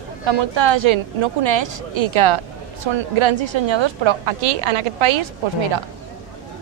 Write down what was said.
Que molta gent no coneix i que són grans dissenyadors, però aquí, en aquest país, doncs mira,